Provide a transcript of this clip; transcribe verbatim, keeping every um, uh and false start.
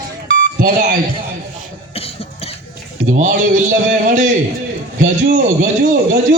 ತಡ ಆಯ್ತು. ಇದು ಮಾಡು ಇಲ್ಲವೇ ಮಡಿ. ಗಜು ಗಜು ಗಜು.